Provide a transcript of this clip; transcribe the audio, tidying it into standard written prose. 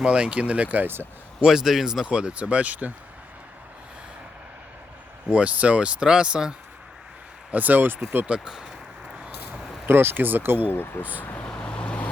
Маленький, не лякайся. Ось де він знаходиться, бачите? Ось це ось траса. А це ось тут отак трошки закавулок ось.